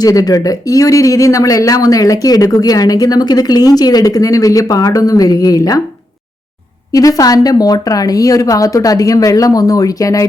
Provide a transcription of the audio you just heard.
ചെയ്തിട്ടുണ്ട്. ഈ ഒരു രീതി നമ്മളെല്ലാം ഒന്ന് ഇളക്കി എടുക്കുകയാണെങ്കിൽ നമുക്കിത് ക്ലീൻ ചെയ്തെടുക്കുന്നതിന് വലിയ പാടൊന്നും വരികയില്ല. ഇത് ഫാനിന്റെ മോട്ടറാണ്. ഈ ഒരു ഭാഗത്തോട്ട് അധികം വെള്ളമൊന്നും ഒഴിക്കാനായിട്ട്.